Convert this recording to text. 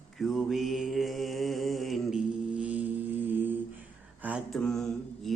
വേണ്ടി അതും.